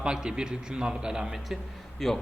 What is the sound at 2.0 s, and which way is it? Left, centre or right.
Speech, centre.